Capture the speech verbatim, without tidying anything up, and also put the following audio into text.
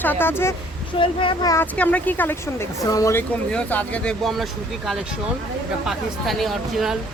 সাথে আছে সোহেল ভাইয়া। ভাই, আজকে আমরা কি কালেকশন দেখব? আসসালামু আলাইকুম ভিউয়ার্স, আজকে দেখবো আমরা সুতি কালেকশন। এটা পাকিস্তানি অরিজিনাল।